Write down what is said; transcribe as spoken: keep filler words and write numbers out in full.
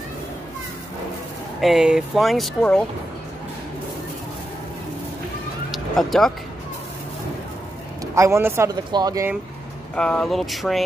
A flying squirrel. A duck. I won this out of the claw game. A uh, little train.